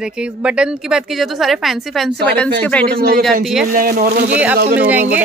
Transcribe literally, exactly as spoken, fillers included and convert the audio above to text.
देखिए बटन की बात की जाए तो सारे fancy fancy button की वैरायटीज मिल जाती है। ये आपको मिल जाएंगे।